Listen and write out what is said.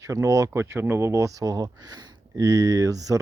Чорноокого, чорноволосого і з.